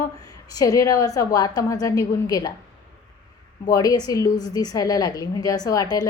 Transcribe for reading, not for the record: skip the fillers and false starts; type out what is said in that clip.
शरीरावरचा वात माझा निघून गेला. बॉडी अशी लूज दिसायला लागली, म्हणजे असं वाटायला.